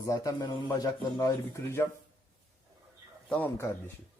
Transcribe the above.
Zaten ben onun bacaklarını ayrı bir kıracağım. Tamam mı kardeşim?